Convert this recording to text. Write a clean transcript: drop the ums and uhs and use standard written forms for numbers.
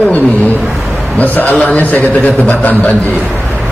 Ini masalahnya saya katakan tebatan banjir.